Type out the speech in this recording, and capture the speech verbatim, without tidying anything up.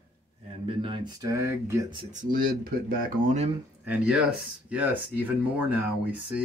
And Midnight Stag gets its lid put back on him. And yes, yes, even more now we see.